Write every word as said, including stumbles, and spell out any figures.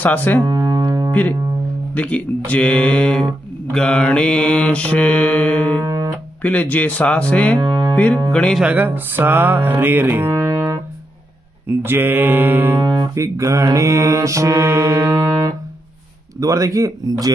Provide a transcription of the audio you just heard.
सा से, फिर देखिए जय गणेश, फिर जे सा से, फिर गणेश आएगा सा रे रे, जय फिर गणेश। दोबारा देखिए जय।